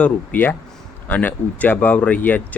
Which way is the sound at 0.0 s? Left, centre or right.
Left.